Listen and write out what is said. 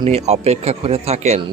অপেক্ষা করে থাকেন।